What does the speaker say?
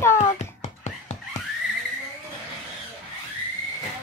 Dog.